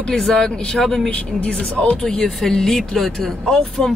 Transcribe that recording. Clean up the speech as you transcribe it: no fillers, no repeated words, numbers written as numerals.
Wirklich sagen, ich habe mich in dieses Auto hier verliebt, Leute. Auch vom